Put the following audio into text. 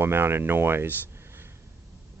Amount of noise.